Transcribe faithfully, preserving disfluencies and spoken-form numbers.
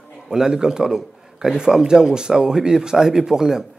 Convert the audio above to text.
Wona liggantoɗo mo. Kadi faam janggo sa heeɓi sa heeɓi probléme.